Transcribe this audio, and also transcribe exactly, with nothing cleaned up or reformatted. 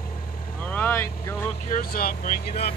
All right, go hook yours up. Bring it up.